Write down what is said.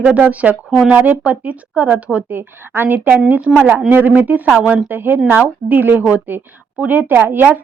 दिग्दर्शक होणारे पतीच करत होते आणि त्यांनीच मला निर्मिती सावंत हे नाव दिले होते. पुढे त्या याच.